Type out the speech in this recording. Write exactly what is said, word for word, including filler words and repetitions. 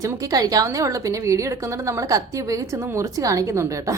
മുക്കി കഴിക്കാവുന്നേ ഉള്ളൂ. പിന്നെ വീഡിയോ എടുക്കുന്നുണ്ട്, നമ്മൾ കത്തി ഉപയോഗിച്ചൊന്ന് മുറിച്ച് കാണിക്കുന്നുണ്ട് കേട്ടോ.